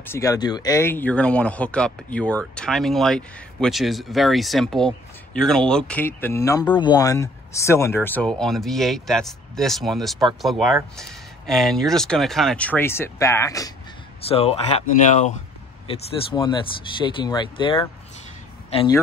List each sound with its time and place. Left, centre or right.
0.0 s speech: centre